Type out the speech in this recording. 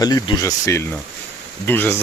Дуже сильно. Дуже.